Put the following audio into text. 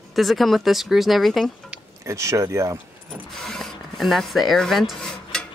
Does it come with the screws and everything? It should, yeah. And that's the air vent?